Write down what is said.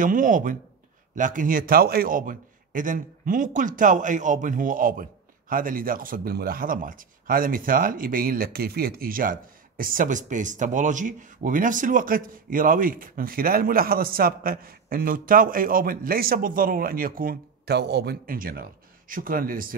مو open، لكن هي tau A open. إذا مو كل tau A open هو open. هذا اللي دا أقصد بالملاحظه مالتي. هذا مثال يبين لك كيفية إيجاد ال subspace topology، وبنفس الوقت يراويك من خلال الملاحظة السابقة انه tau A open ليس بالضرورة ان يكون tau open in general. شكرا للاستماع.